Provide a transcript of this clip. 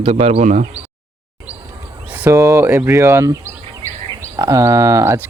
পারবো না। So everyone, আজ।